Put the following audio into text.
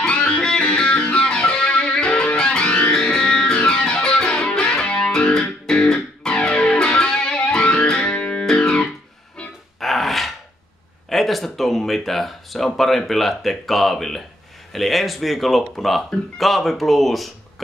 Ei tästä tuu mitään. Se on parempi lähteä kaaville. Eli ensi viikonloppuna Kaavi Blues.